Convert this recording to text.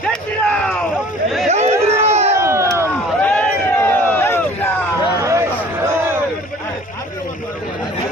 Jai Sriram! Jai Sriram!